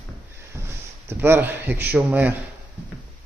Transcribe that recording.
Тепер, якщо ми